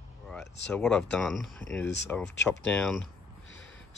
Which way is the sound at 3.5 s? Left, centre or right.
Left.